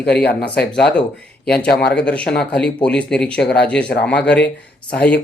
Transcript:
अधिकारी अण्णासाहेब जाधव यांच्या मार्गदर्शनाखाली पोलीस निरीक्षक राजेश रामागरे, सहाय्यक.